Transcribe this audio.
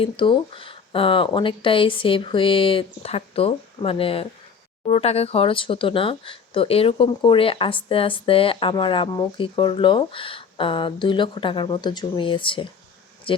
কিন্তু অনেকটাই সেভ হয়ে থাকতো, মানে পুরো টাকা খরচ হতো না। তো এরকম করে আস্তে আস্তে আমার আম্মু কী করলো, 2 লক্ষ টাকার মতো জমিয়েছে।